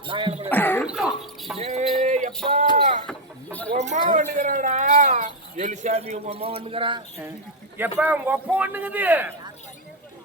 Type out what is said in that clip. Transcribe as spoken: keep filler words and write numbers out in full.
நான் என்ன பண்ண? ஏய் எப்பா, உங்க அம்மா வந்துக்கிறாடா. எலிசாமி, உங்க அம்மா வந்துக்கிறா. எப்பா, உங்க அப்பா வந்துக்குது.